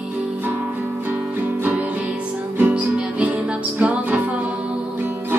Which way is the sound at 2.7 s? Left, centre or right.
Right.